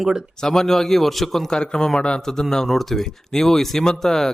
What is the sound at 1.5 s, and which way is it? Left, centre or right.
Speech, left.